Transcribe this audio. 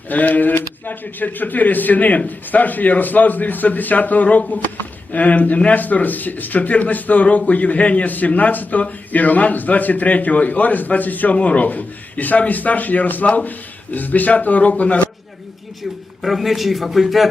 Значить, чотири сини. Старший Ярослав з 910 року, Нестор з 14-го року, Євгенія з 17-го і Роман з 23-го, і Орест з 27-го року. І самий старший Ярослав з 10-го року народження, він кінчив правничий факультет.